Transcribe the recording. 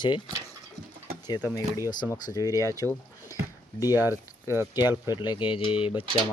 છે, જે તમે વિડીયો સમક્ષ જોઈ રહ્યા છો. ડીઆર કેલ્ફ એટલે કે જે બચ્ચામાં.